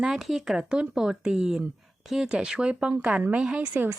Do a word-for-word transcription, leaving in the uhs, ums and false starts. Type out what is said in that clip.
หน้าที่กระตุ้นโปรตีนที่จะช่วยป้องกันไม่ให้เซลล์